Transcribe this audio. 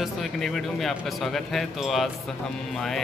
दोस्तों, एक नई वीडियो में आपका स्वागत है। तो आज हम आए।